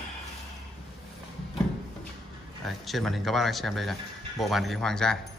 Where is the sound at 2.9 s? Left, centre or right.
Centre.